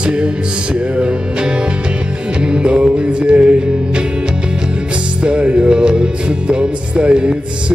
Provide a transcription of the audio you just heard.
Всем, всем новый день встает, дом стоит.